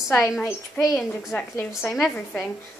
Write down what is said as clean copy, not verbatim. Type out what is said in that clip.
Same HP and exactly the same everything.